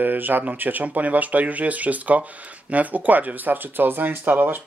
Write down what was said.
żadną cieczą, ponieważ tutaj już jest wszystko w układzie. Wystarczy to zainstalować.